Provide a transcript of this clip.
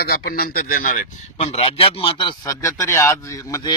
आपण नंतर देणार आहे. पण राज्यात मात्र सध्या तरी आज म्हणजे.